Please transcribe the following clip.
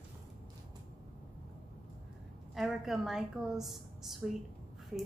Erica Michaels, Sweet Freedom.